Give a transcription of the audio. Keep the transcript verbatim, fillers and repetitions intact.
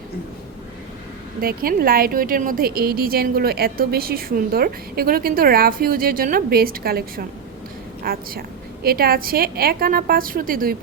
দেখেন, লাইট ওয়েটের মধ্যে এই ডিজাইনগুলো এত বেশি সুন্দর, এগুলো কিন্তু রাফ ইউজের জন্য বেস্ট কালেকশন। আচ্ছা, এটা আছে এক আনা পাঁচ রতি দুই।